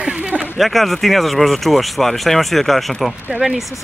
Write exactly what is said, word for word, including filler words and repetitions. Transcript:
Ja kažem da ti ne znaš baš da čuvaš stvari, šta imaš ti da kažeš na to? Tebe nisam.